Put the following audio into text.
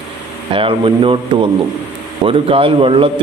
അയാൾ മുന്നോട്ട് വന്നു. ഒരു കാൽ വെള്ളത്തിൽ.